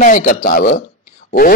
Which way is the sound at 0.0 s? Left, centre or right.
Left.